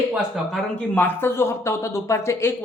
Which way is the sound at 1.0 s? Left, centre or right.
Left.